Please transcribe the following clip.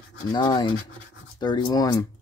9, 31.